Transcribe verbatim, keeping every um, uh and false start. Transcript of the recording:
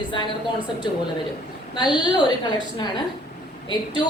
Designer concept പോലെ വരും. നല്ലൊരു കളക്ഷനാണ്. ഏറ്റവും.